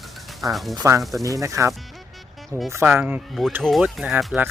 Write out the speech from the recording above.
หูฟังตัวนี้นะครับ หูฟังบลูทูธนะครับรา